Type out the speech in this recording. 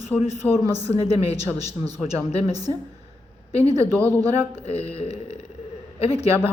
Soruyu sorması, ne demeye çalıştınız hocam demesi beni de doğal olarak evet ya ben